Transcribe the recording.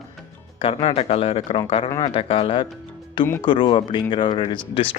கர்நாடகாவில் இருக்கிறோம். கர்நாடகாவில் தும்குரு அப்படிங்கிற ஒரு.